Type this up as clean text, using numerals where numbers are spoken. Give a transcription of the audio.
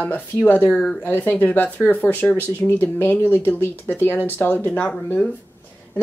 A few other, I think there's about 3 or 4 services you need to manually delete that the uninstaller did not remove. And